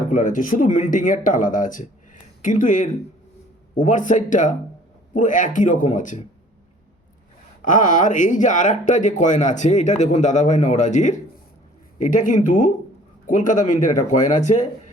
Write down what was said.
Circular আছে, শুধু minting ইয়ারটা আলাদা আছে, কিন্তু এর ওভারসাইটটা পুরো একই রকম আছে। আর এই যে আর একটা যে কয়েন আছে, এটা দেখুন দাদাভাই নওরোজির, এটা কিন্তু কলকাতা মিন্টের একটা কয়েন আছে।